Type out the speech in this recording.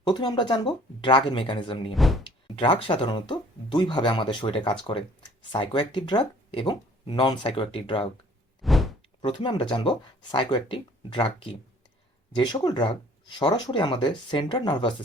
প্রথমে আমরা জানবো ড্রাগের মেকানিজম নিয়ে। ড্রাগ সাধারণত দুইভাবে আমাদের শরীরে কাজ করে, সাইকোঅ্যাক্টিভ ড্রাগ এবং নন সাইকোঅ্যাক্টিভ ড্রাগ। প্রথমে আমরা জানবো সাইকোঅ্যাক্টিভ ড্রাগ কি। যে সকল ড্রাগ সরাসরি আমাদের সেন্ট্রাল নার্ভাস